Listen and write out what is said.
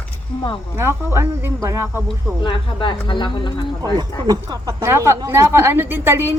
Umaga. Nakaka, ano din ba? Nakakabusog. Nakakabata. Kala ko nakakabata. Naka, ano din talino.